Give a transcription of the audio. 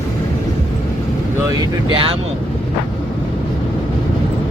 ఇటు డ్యాము.